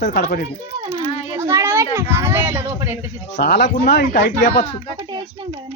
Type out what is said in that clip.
కడప నీకు. చాలాకున్నా ఇంకా హైట్ లేపచ్చు. ఒకటి వేసినాం కదా.